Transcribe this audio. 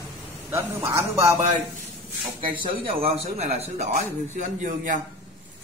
Đến thứ mã thứ 3B, một cây sứ nha bà con, sứ này là sứ đỏ, sứ ánh dương nha.